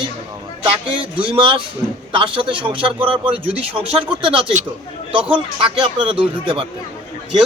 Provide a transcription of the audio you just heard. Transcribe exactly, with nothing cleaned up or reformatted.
তাকে দুই মাস তার সাথে সংসার করার পরে যদি সংসার করতে না চাইতো, তখন তাকে আপনারা দোষ দিতে পারতেন। যেহেতু।